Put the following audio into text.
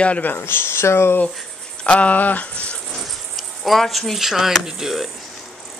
Out of bounds. So, watch me trying to do it.